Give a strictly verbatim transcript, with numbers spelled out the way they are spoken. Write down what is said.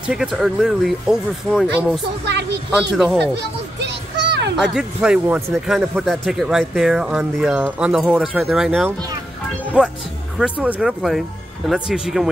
Tickets are literally overflowing almost I'm so glad we came because onto the hole. We almost didn't come. I did play once, and it kind of put that ticket right there on the uh, on the hole that's right there right now. Yeah. But Crystal is gonna play, and let's see if she can win.